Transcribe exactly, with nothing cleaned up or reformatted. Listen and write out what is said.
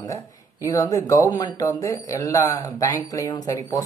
இது வந்து கவர்மெண்ட் வந்து எல்லா பேங்க்லேயும் சரி, போஸ்ட்.